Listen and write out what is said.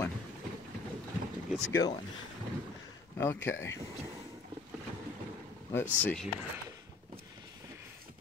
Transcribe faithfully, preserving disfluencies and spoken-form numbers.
It gets going. Okay. Let's see here.